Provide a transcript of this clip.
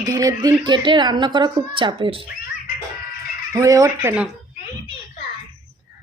দিনের দিন কেটে রান্না করা খুব চাপের, হয়ে উঠবে না।